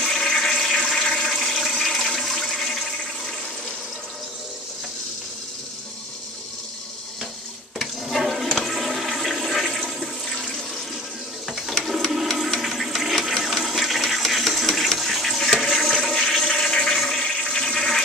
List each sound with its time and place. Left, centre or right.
0.0 s toilet flush: centre
0.9 s toilet flush: centre
1.2 s toilet flush: centre
7.8 s toilet flush: centre
11.4 s water: centre
12.1 s a sound: centre
12.5 s toilet flush: centre
16.4 s toilet flush: centre